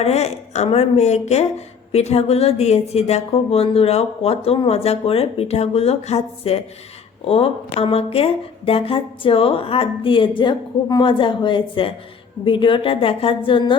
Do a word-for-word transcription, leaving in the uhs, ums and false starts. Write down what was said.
পরে আমার মেয়েকে পিঠাগুলো দিয়েছি। দেখো বন্ধুরাও কত মজা করে পিঠাগুলো খাচ্ছে। ও আমাকে দেখাচ্ছে, ও হাত দিয়ে যে খুব মজা হয়েছে। ভিডিওটা দেখার জন্য।